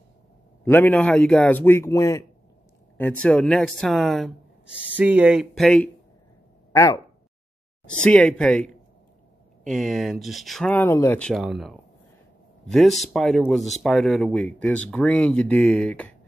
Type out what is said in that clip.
Let me know how you guys' week went. Until next time, C8 Pate out. C8 Pate, and just trying to let y'all know, this spider was the spider of the week. This green, you dig.